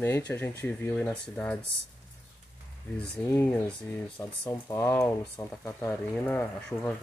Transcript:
A gente viu aí nas cidades vizinhas e estado de São Paulo, Santa Catarina, a chuva.